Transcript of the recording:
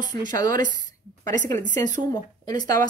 Luchadores, parece que le dicen sumo. Él estaba.